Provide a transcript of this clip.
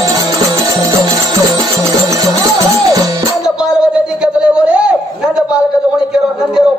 नंदपाल वतेती केतले बोले, नंदपाल कच कोणी केरो, नंदेरो